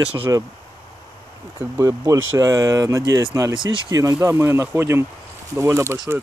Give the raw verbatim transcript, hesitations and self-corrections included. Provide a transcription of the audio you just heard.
Конечно же, как бы больше надеясь на лисички, иногда мы находим довольно большое.